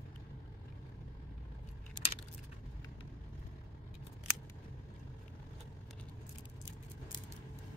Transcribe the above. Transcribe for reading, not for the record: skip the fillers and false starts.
(no speech)